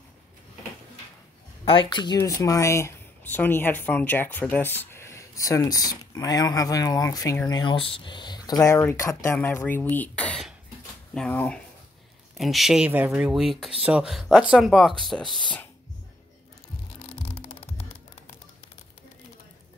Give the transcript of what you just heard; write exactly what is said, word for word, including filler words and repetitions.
I like to use my Sony headphone jack for this since I don't have any long fingernails, because I already cut them every week now and shave every week. So let's unbox this.